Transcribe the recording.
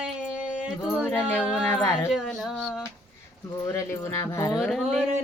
बोरले उना भार. बोरले उना भार.